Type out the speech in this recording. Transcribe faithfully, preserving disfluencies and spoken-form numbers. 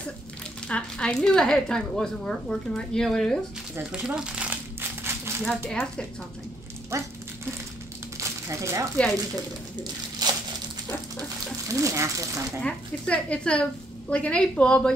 I, I knew ahead of time it wasn't wor- working right. You know what it is? Is that a squishy ball? You have to ask it something. What? Can I take it out? Yeah, you can take it out. What do you mean ask it something? It's a, it's a, like an eight ball, but.